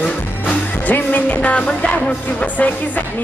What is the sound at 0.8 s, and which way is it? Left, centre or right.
Music, left.